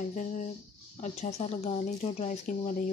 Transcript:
अच्छा सा लगा लें जो ड्राई स्किन वाले।